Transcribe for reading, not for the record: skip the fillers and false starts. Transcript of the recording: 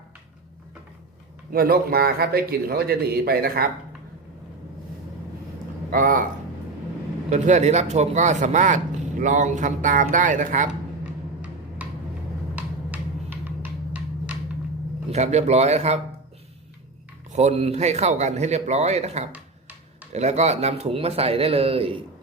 เมื่อนกมาครับได้กลิ่นเขาก็จะหนีไปนะครับ ก็ เพื่อนๆที่รับชมก็สามารถลองทำตามได้นะครับ ครับเรียบร้อยนะครับ คนให้เข้ากันให้เรียบร้อยนะครับ แล้วก็นำถุงมาใส่ได้เลย